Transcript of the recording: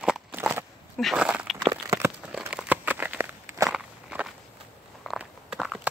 На.